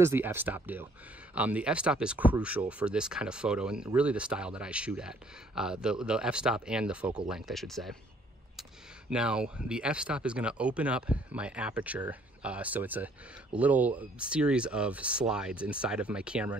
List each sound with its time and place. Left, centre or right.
0.0 s speech: centre
9.1 s speech: centre